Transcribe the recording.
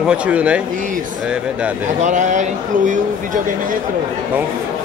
Hot Wheels, né? Isso. É verdade. Agora incluiu o videogame retrô. Então,